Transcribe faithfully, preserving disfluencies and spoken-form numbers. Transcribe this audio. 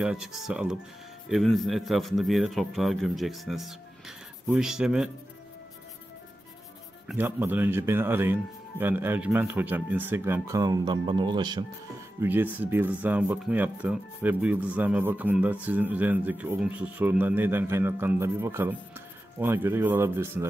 Çıktısı alıp evinizin etrafında bir yere toprağa gömeceksiniz. Bu işlemi yapmadan önce beni arayın. Yani Ercüment Hocam Instagram kanalından bana ulaşın. Ücretsiz bir yıldızname bakımı yaptım ve bu yıldızname bakımında sizin üzerinizdeki olumsuz sorunlar neyden kaynaklandığına bir bakalım. Ona göre yol alabilirsiniz.